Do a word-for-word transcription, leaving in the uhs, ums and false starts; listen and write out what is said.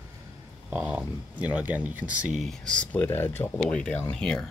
Um, you know, again, you can see split edge all the way down here.